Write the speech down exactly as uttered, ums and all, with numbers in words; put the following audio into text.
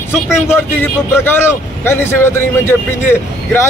Supreme court తీర్పు ప్రకారం కనీస వేతనం ఇవ్వమని చెప్పింది.